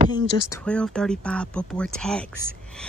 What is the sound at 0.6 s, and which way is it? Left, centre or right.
Speech, centre.